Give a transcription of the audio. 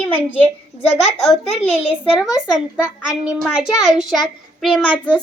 म्हणजे जगात अवतरलेले सर्व संत आणि माझ्या आयुष्यात प्रेमाचं.